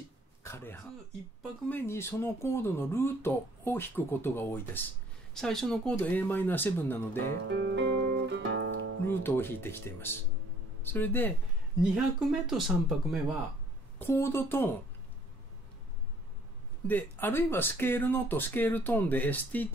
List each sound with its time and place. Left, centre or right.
0.4 s speech: centre
7.4 s music: right
9.2 s speech: centre
13.9 s speech: centre
16.8 s speech: centre